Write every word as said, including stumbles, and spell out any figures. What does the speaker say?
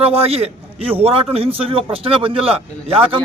ವಾಗಿ ಈ ಹೋರಾಟವನ್ನು ಹಿಂಸರಿಯುವ ಪ್ರಶ್ನೆ ಬಂದಿಲ್ಲ. ಯಾಕಂದ್ರೆ.